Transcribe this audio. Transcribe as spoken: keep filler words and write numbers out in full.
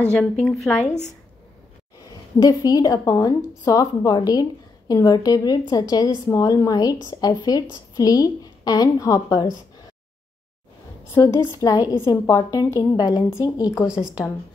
Jumping flies. They feed upon soft-bodied invertebrates such as small mites, aphids, flea and hoppers. So this fly is important in balancing ecosystem.